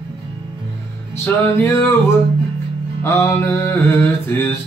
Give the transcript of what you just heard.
Son, your work on earth is